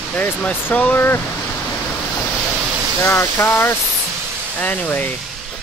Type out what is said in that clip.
There's my stroller. There are cars. Anyway.